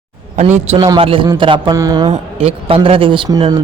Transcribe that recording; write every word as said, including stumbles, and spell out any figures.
आणि चुना मारल्यानंतर आपण एक पंधरा ते वीस मिनिटानंतर.